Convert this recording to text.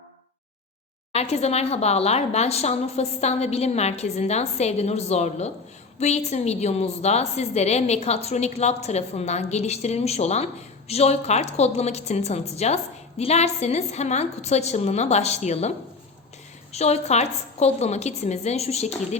Herkese merhabalar. Ben Şanlıurfa STEM ve Bilim Merkezi'nden Sevdenur Zorlu. Bu eğitim videomuzda sizlere Mekatronik Lab tarafından geliştirilmiş olan JoyCart kodlama kitini tanıtacağız. Dilerseniz hemen kutu açılımına başlayalım. JoyCart kodlama kitimizin şu şekilde